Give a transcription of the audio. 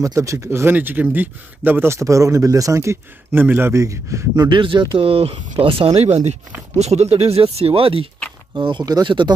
مطلب چې غني چې کوم دي دا به تاسو ته په روغني بلسان کې نه ملاویږي. نو ډیر زیات په اسانۍ باندې اوس خو دلته ډیر زیات سیوا دي، خو که دا چې.